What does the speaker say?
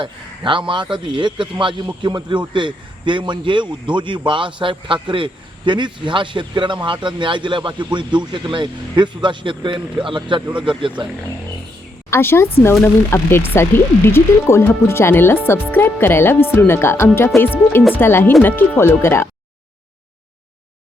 ह्या महाराष्ट्रात एकच माजी मुख्यमंत्री होते, ते म्हणजे उद्धवजी बाळासाहेब ठाकरे. त्यांनीच ह्या शेतकऱ्यांना महाराष्ट्रात न्याय दिला, बाकी कोणी देऊ शकत नाही. हे सुद्धा शेतकऱ्यांनी लक्षात ठेवणं गरजेचं आहे. अशाच नवनवीन अपडेट्ससाठी डिजिटल कोल्हापूर चॅनेलला सबस्क्राईब करायला विसरू नका. आमच्या फेसबुक, इन्स्टालाही नक्की फॉलो करा.